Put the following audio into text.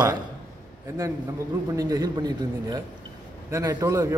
And then நம்ம group நீங்கள் heel பண்ணிட்டு இருந்தீங்க. Then I told.